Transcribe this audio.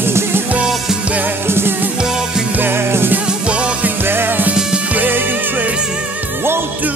Walking there, walking there, walking there. Craig and Tracy won't do.